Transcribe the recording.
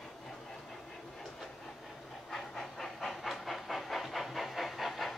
(no speech)